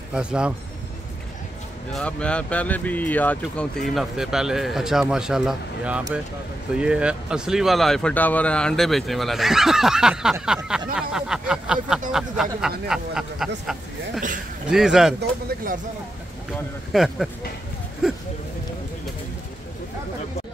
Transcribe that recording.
अस्सलाम। जनाब, मैं पहले भी आ चुका हूँ 3 हफ्ते पहले। अच्छा, माशाल्लाह। यहाँ पे तो ये असली वाला एफिल टावर है, अंडे बेचने वाला नहीं। जी सर। दो बंदे खिलार।